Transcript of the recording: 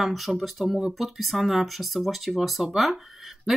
Muszą być to umowy podpisane przez właściwe osoby. No i